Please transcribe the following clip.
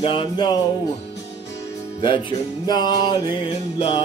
I know that you're not in love.